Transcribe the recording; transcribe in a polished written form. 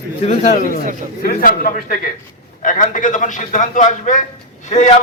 Civil surgeon office থেকে। এখান থেকে যখন সিদ্ধান্ত আসবে সেই।